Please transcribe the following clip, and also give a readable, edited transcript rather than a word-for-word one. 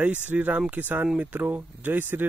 जय श्री राम किसान मित्रों, जय श्री।